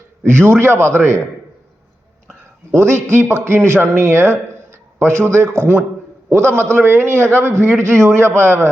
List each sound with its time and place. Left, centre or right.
0.3 s a man's voice: right
2.7 s a man's voice: right